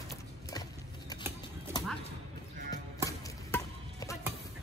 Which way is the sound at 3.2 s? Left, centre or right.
Centre.